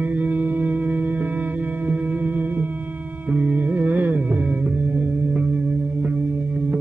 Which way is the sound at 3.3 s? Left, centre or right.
Right.